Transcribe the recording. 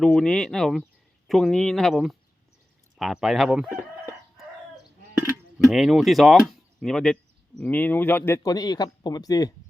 ดูนี้นะครับผมช่วงนี้นะครับผม ผ่านไปนะครับผม เมนูที่สองนี่มาเด็ดเมนูเด็ดกว่านี้อีกครับผม FC